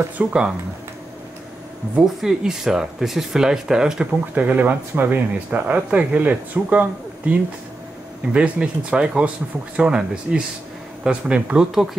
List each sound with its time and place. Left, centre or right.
0.2 s speech: centre
2.0 s speech: centre